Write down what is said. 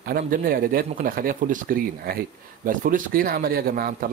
أنا من ضمن الإعدادات ممكن أخليها full screen اهي، بس full screen عمل إيه يا جماعة؟ مطلع.